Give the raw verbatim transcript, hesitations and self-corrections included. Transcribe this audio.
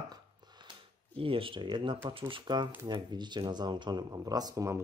I jeszcze jedna paczuszka. Jak widzicie na załączonym obrazku mamy